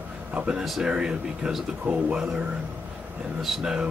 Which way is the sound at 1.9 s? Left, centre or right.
Right.